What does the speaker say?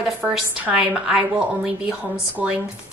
For the first time, I will only be homeschooling